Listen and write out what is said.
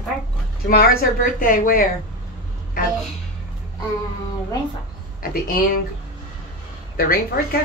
Birthday. Tomorrow's her birthday. Where? At Rainforest. At the Rainforest Cafe.